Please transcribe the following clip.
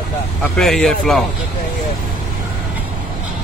A PRF lá, ó.